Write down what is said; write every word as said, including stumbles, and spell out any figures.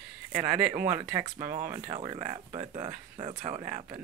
And I didn't want to text my mom and tell her that, but uh, that's how it happened.